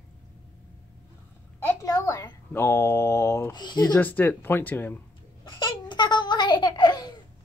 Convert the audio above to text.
It's nowhere. Oh, you just did. Point to him. It's nowhere.